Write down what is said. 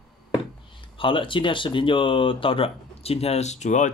好了，今天视频就到这儿。今天主要。